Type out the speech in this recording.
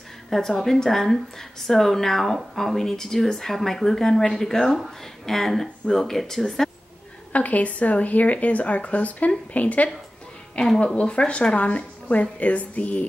That's all been done. So now all we need to do is have my glue gun ready to go and we'll get to assembly. Okay, so here is our clothespin painted, and what we'll first start on with is the